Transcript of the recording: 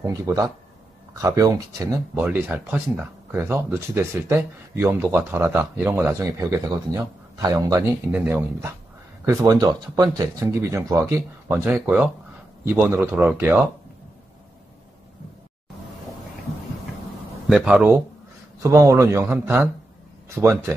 공기보다 가벼운 기체는 멀리 잘 퍼진다. 그래서 노출됐을 때 위험도가 덜하다. 이런 거 나중에 배우게 되거든요. 다 연관이 있는 내용입니다. 그래서 먼저 첫 번째 증기비중 구하기 먼저 했고요. 2번으로 돌아올게요. 네, 바로 소방원론 유형 3탄 두 번째.